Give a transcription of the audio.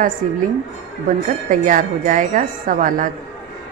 शिवलिंग बनकर तैयार हो जाएगा 1.25 लाख।